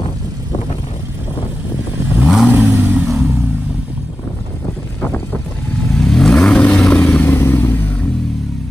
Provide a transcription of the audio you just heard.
(no speech)